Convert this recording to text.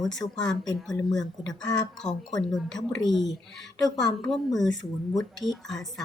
สู่ความเป็นพลเมืองคุณภาพของคนนนทบุรี โดยความร่วมมือศูนย์วุฒิอาสา